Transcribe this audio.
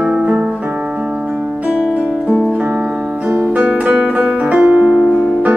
(no speech)